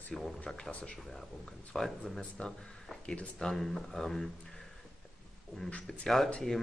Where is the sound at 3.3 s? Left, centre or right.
Centre.